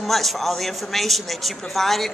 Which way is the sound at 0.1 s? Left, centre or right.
Centre.